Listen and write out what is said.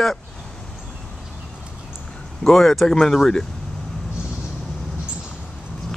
That? Go ahead, take a minute to read it.